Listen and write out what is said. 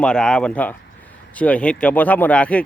มดาบันเถาะ เชื้อเห็ดก็บ่ธรรมดาคือ